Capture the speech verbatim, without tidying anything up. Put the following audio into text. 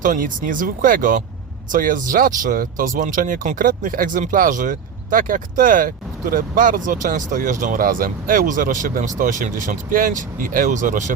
To nic niezwykłego. Co jest rzadsze, to złączenie konkretnych egzemplarzy, tak jak te, które bardzo często jeżdżą razem, E U zero siedem sto osiemdziesiąt pięć i E U zero siedem.